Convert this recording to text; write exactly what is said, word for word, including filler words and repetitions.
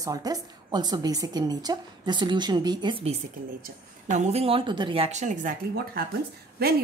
Salt is also basic in nature. The solution B is basic in nature. Now moving on to the reaction, exactly what happens when